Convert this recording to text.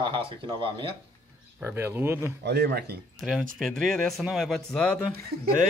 Carrasco aqui novamente. Barbeludo. Olha aí, Marquinhos. Treino de pedreiro, essa não é batizada.